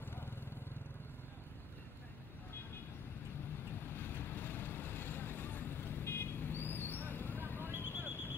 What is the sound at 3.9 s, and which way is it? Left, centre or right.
Vehicle, left.